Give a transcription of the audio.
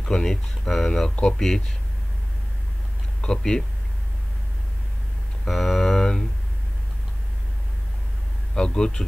On it and I'll copy it, copy, and I'll go to